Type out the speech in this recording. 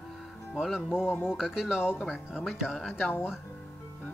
Mỗi lần mua cả kilo các bạn, ở mấy chợ Á Châu á.